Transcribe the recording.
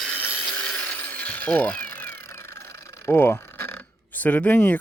О! О! Всередині.